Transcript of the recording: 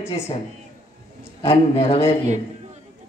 చేశాను, కానీ నెరవేరలేదు.